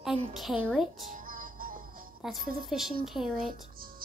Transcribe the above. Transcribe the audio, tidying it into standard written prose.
And carrot. That's for the fish and carrot.